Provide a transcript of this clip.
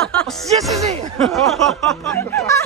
谢谢谢。